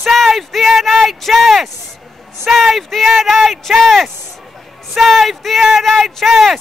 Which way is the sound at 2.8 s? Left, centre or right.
Centre.